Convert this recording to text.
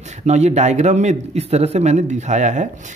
ना ये डायग्राम में इस तरह से मैंने दिखाया है।